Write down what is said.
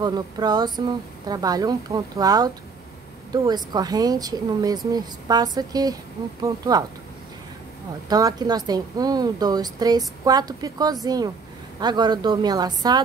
Vou no próximo, trabalho um ponto alto, duas correntes, no mesmo espaço aqui, um ponto alto. Ó, então, aqui nós tem 1, 2, 3, 4 picozinho. Agora, eu dou minha laçada.